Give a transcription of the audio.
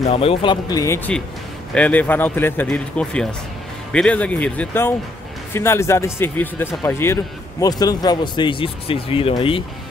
Mas eu vou falar pro cliente levar na autoelétrica dele de confiança. Beleza, guerreiros? Então, finalizado esse serviço dessa Pajero, mostrando para vocês isso que vocês viram aí.